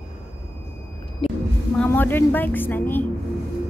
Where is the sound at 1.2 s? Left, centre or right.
Left.